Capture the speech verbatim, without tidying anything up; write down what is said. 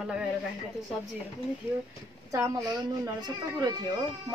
लगाएर राखेको थियो, सब्जीहरू पनि थियो, चामलहरू, नुनहरू सबै कुरो थियो।